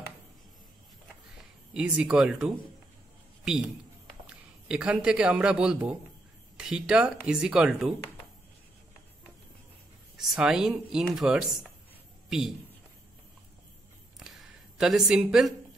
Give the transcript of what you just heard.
Is equal to P. এখান থেকে আমরা বলবো theta is equal to sine inverse P. তাহলে সিম্পল।